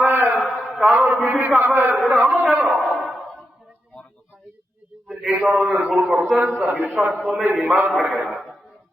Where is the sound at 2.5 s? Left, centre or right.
Centre.